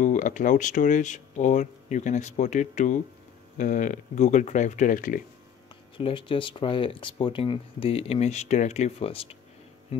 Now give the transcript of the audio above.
A cloud storage, or you can export it to Google Drive directly. So let's just try exporting the image directly first.